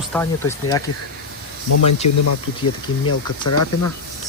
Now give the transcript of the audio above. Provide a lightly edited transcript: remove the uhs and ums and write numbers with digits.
Стані, тобто ніяких моментів нема. Тут є така мелка царапина.